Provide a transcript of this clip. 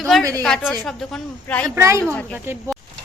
কাটোয়ার সব দোকান প্রায় প্রায় বন্ধ থাকে।